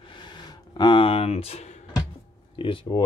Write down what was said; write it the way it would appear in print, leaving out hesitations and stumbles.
And here's your